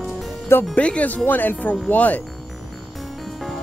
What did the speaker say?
The biggest one, and for what?